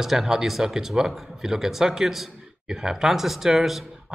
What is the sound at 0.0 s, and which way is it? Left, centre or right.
A man's voice, centre.